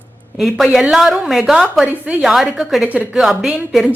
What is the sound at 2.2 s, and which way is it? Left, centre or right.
Speech, centre.